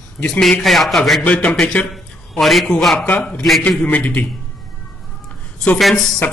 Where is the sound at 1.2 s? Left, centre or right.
Centre.